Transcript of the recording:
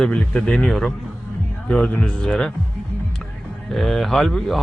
Birlikte deniyorum. Gördüğünüz üzere. Halbuki.